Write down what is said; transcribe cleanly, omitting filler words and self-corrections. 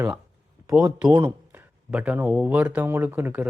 போக தோணும். பட் ஆனால் ஒவ்வொருத்தவங்களுக்கும் இருக்கிற.